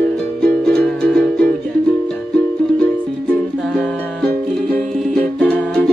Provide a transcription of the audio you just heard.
Semua ku jadikan koleksi cinta kita.